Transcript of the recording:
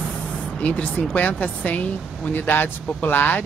Entre 50 a 100 unidades populares.